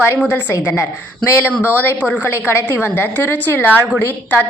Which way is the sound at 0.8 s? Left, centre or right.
Left.